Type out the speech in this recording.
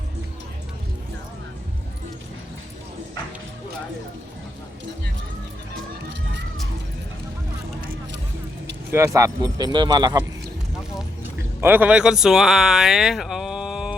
เสื้อสัตว์บุญเต็มเลยมาแล้วครับ โอ้ยคนไว้คนสวยโอ้